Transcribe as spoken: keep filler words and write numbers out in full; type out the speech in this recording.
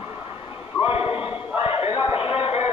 Roy, પહેલા.